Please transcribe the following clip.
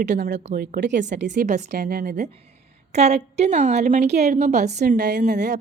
കിട്ടും. നമ്മുടെ Kozhikode KSRTC bus സ്റ്റാൻഡാണിത്. Correct 4 മണിക്കായിരുന്നു bus ഉണ്ടായിരുന്നത്.